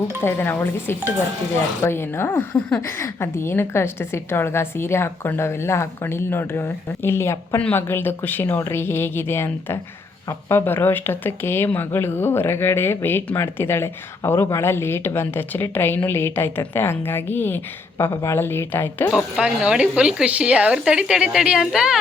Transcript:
ಕೂಗ್ತಾ ಇದ್ದಾನೆ. ಅವಳಿಗೆ ಸಿಟ್ಟು ಬರ್ತಿದೆ ಯಾಕೋ ಏನೋ, ಅದೇನಕ್ಕೋ ಅಷ್ಟು ಸಿಟ್ಟು ಅವಳಿಗೆ. ಆ ಸೀರೆ ಹಾಕ್ಕೊಂಡು ಅವೆಲ್ಲ ಹಾಕ್ಕೊಂಡು. ಇಲ್ಲಿ ನೋಡ್ರಿ, ಇಲ್ಲಿ ಅಪ್ಪನ ಮಗಳದ್ದು ಖುಷಿ ನೋಡ್ರಿ ಹೇಗಿದೆ ಅಂತ. ಅಪ್ಪ ಬರೋ ಅಷ್ಟೊತ್ತಕ್ಕೆ ಮಗಳು ಹೊರಗಡೆ ವೆಯ್ಟ್ ಮಾಡ್ತಿದ್ದಾಳೆ. ಅವರು ಭಾಳ ಲೇಟ್ ಬಂತು. Actually train late ಆಯ್ತಂತೆ, ಹಂಗಾಗಿ ಪಾಪ ಭಾಳ ಲೇಟ್ ಆಯಿತು. ಪಪ್ಪಾಗ ನೋಡಿ ಫುಲ್ ಖುಷಿ ಅವ್ರು, ತಡಿ ತಡಿ ತಡಿ ಅಂತ.